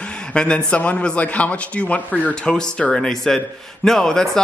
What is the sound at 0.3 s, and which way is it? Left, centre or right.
A man's voice, centre.